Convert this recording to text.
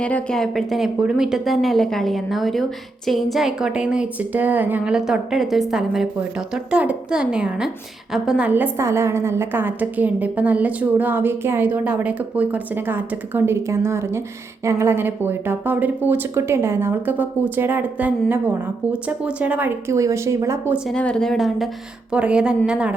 നേരമൊക്കെ ആയപ്പോഴത്തേന് എപ്പോഴും മുറ്റത്ത് തന്നെയല്ലേ കളി, എന്നാൽ ഒരു ചേഞ്ച് ആയിക്കോട്ടെ എന്ന് വെച്ചിട്ട് ഞങ്ങൾ തൊട്ടടുത്തൊരു സ്ഥലം വരെ പോയിട്ടോ. തൊട്ടടുത്ത് തന്നെയാണ്. അപ്പോൾ നല്ല സ്ഥലമാണ്, നല്ല കാറ്റൊക്കെ ഉണ്ട്. ഇപ്പം നല്ല ചൂടും ആവിയൊക്കെ ആയതുകൊണ്ട് അവിടെയൊക്കെ പോയി കുറച്ച് നേരം കാറ്റൊക്കെ കൊണ്ടിരിക്കാമെന്ന് പറഞ്ഞ് ഞങ്ങളങ്ങനെ പോയിട്ടോ. അപ്പോൾ അവിടെ ഒരു പൂച്ചക്കുട്ടി ഉണ്ടായിരുന്നു. അവൾക്കിപ്പോൾ പൂച്ചയുടെ അടുത്ത് തന്നെ പോകണം. ആ പൂച്ച പൂച്ചയുടെ വഴിക്ക് പോയി, പക്ഷേ ഇവളാ പൂച്ചേനെ വെറുതെ വിടാണ്ട് പുറകെ തന്നെ നടന്നു.